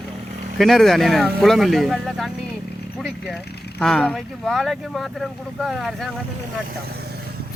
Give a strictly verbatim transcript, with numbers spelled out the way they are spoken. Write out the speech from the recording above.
கிணறு தானே என்ன? குளம் இல்லையே. பக்கங்கள்ல தண்ணி குடிக்க ஆ. வச்சு வாழைக்கு மாத்திரம் கொடுக்க அரசாங்கத்துக்கு நட்டம்.